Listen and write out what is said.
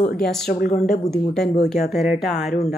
Gas trouble കൊണ്ട് ബുദ്ധിമുട്ട് അനുഭവിക്കാത്തവരായിട്ട് ആരും ഉണ്ടാവില്ല.